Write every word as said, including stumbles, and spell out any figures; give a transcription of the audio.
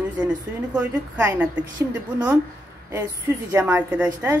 Üzerine suyunu koyduk, kaynattık. Şimdi bunu e, süzeceğim arkadaşlar.